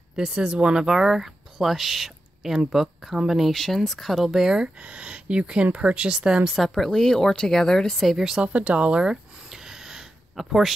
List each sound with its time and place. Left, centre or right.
0.3 s speech: right
0.8 s speech: centre
3.5 s speech: centre
4.1 s speech: centre
4.8 s speech: right
6.1 s speech: right
6.7 s speech: centre
8.6 s speech: right
9.0 s a sound: right
10.3 s speech: centre